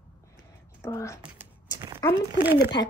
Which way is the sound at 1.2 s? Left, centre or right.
Centre.